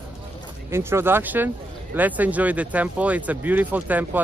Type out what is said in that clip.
Introduction. Let's enjoy the temple. It's a beautiful temple.